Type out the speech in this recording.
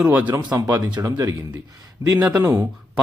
వజ్రం సంపాదించడం జరిగింది. దీన్ని అతను